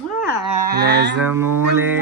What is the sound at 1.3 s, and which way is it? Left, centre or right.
Music, right.